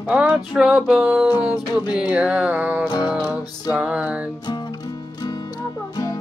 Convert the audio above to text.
Our troubles will be out of sight.